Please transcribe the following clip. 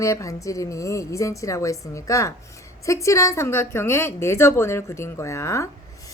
반지름이 2cm라고 했으니까 색칠한 삼각형의 내접원을 그린 거야.